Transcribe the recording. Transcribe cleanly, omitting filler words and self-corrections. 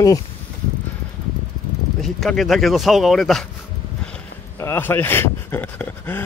に引っ掛けたけど竿が折れた。ああ、最悪。